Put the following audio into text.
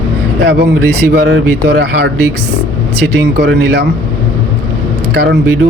এবং রিসিভারের ভিতরে hard disk sitting করে নিলাম, কারণ ভিডিও।